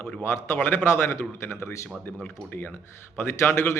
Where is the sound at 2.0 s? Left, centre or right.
Left.